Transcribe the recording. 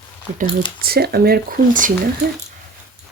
এটা হচ্ছে, আমি আর খুলছি না, হ্যাঁ।